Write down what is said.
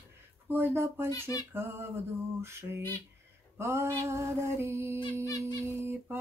вплоть до пальчиков души. Подари.